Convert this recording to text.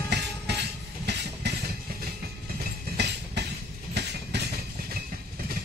(no speech)